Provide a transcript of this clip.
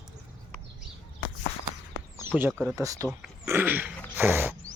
पूजा करत असतो.